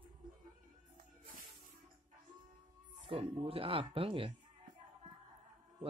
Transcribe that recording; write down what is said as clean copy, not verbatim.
Kok dhuwur abang ya?